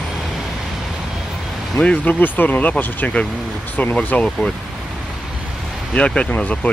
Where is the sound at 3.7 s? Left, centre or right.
Left.